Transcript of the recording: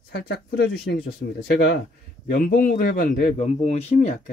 살짝 뿌려주시는 게 좋습니다. 제가 면봉으로 해봤는데 면봉은 힘이 약해.